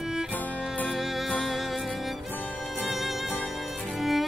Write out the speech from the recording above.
(no speech)